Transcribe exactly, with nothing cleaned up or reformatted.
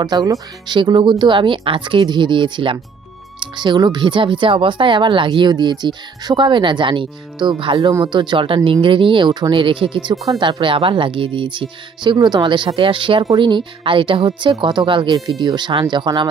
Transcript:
পর্দাগুলো, সেগুলো কিন্তু আমি আজকেই ধুয়ে দিয়েছিলাম। সেগুলো ভেজা ভেজা অবস্থায় আবার লাগিয়েও দিয়েছি, শুকাবে না জানি, তো ভালো মতো জলটা নিংড়ে নিয়ে উঠোনে রেখে কিছুক্ষণ তারপরে আবার লাগিয়ে দিয়েছি। সেগুলো তোমাদের সাথে আর শেয়ার করিনি। আর এটা হচ্ছে গতকালকের ভিডিও, শান যখন আমার।